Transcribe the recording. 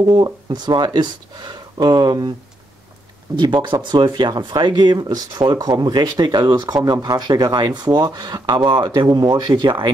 Und zwar ist die Box ab 12 Jahren freigeben, ist vollkommen berechtigt, also es kommen ja ein paar Schlägereien vor, aber der Humor steht hier.